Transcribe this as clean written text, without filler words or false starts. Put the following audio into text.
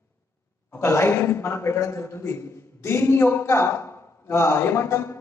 ఒక లైట్ మనం పెట్టడం జరుగుతుంది. దీని యొక్క ఏమంటాం?